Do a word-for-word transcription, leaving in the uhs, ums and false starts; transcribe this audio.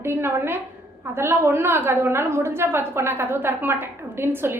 அப்படின்ன உடனே, அதெல்லாம் ஒன்றும் ஆகாது, உன்னால முடிஞ்சால் பார்த்துக்கோ, நான் கதவு திறக்க மாட்டேன் அப்படின்னு சொல்லி.